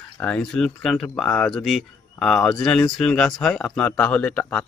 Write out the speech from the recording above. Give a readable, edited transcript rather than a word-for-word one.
Insulin plant যদি original insulin গাছ হয় আপনার, তাহলে পাতা।